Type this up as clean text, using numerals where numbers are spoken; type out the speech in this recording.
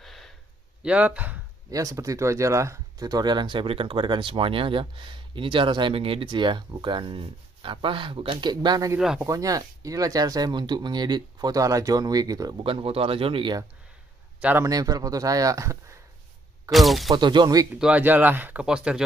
Yap, ya seperti itu aja lah tutorial yang saya berikan kepada kalian semuanya ya. Ini cara saya mengedit sih ya, bukan apa, bukan kayak gimana gitu lah. Pokoknya inilah cara saya untuk mengedit foto ala John Wick gitu. Bukan foto ala John Wick ya. Cara menempel foto saya ke foto John Wick itu aja lah, ke poster John.